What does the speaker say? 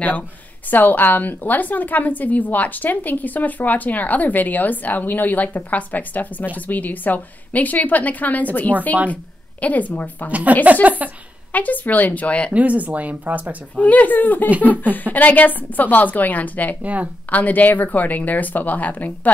Now. Yep. So let us know in the comments if you've watched him. Thank you so much for watching our other videos. We know you like the prospect stuff as much as we do. So make sure you put in the comments what you think. Fun. It is more fun. It's just, I just really enjoy it. News is lame. Prospects are fun. News is lame. And I guess football is going on today. Yeah. On the day of recording, there's football happening. But